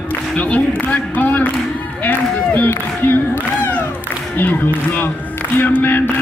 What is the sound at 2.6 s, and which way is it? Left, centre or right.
Speech, left.